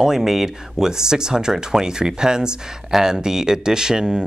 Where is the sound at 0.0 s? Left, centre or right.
Centre.